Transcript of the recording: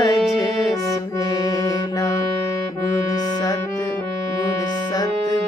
سہیلا۔ گر ست گر ست۔